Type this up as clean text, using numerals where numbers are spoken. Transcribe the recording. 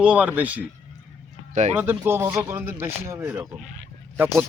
কম আর বেশি। তাই? কোনোদিন কম হবে, কোনোদিন বেশি হবে, এরকম। তা।